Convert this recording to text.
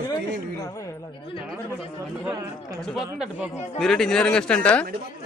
మీరేంటి ఇంజనీరింగ్ అసిస్టెంటా?